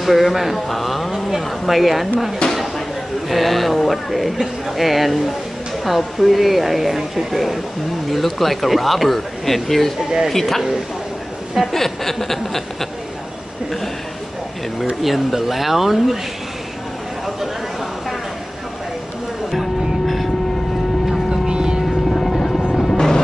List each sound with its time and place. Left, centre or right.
0.0 s speech: centre
2.4 s a sound: left
3.3 s speech: centre
10.3 s a sound: centre
11.7 s a sound: centre
15.0 s speech: centre
19.5 s music: centre
21.3 s vehicle: centre
22.1 s helicopter: centre
22.8 s music: centre